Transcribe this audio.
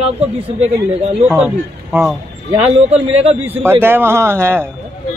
आपको 20 रुपए का मिलेगा लोकल भी। हाँ, यहाँ लोकल मिलेगा 20 रुपए। पता है वहाँ है।